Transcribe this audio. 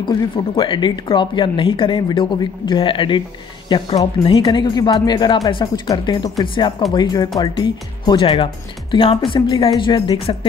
बिल्कुल भी फोटो को एडिट, क्रॉप या नहीं करें, वीडियो को भी जो है एडिट या क्रॉप नहीं करें, क्योंकि बाद में अगर आप ऐसा कुछ करते हैं तो फिर से आपका वही जो है क्वालिटी हो जाएगा। तो यहाँ पे सिंपली गाइस जो है देख सकते